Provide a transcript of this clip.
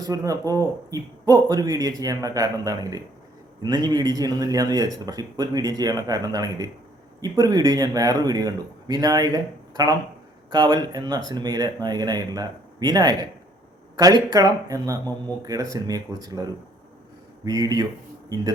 വരുന്നത്. അപ്പോൾ ഇപ്പോൾ ഒരു വീഡിയോ ചെയ്യാനുള്ള കാരണം എന്താണെങ്കിൽ, ഇന്ന് ഇനി വീഡിയോ ചെയ്യണമെന്നില്ല എന്ന് വിചാരിച്ചത്, പക്ഷേ ഇപ്പോൾ ഒരു വീഡിയോ ചെയ്യാനുള്ള കാരണം എന്താണെങ്കിൽ, ഇപ്പോൾ ഒരു വീഡിയോ ഞാൻ വേറൊരു വീഡിയോ കണ്ടു. വിനായകൻ കളം കാവൽ എന്ന സിനിമയിലെ നായകനായിട്ടുള്ള വിനായകൻ കളിക്കളം എന്ന മമ്മൂക്കയുടെ സിനിമയെക്കുറിച്ചുള്ളൊരു വീഡിയോ.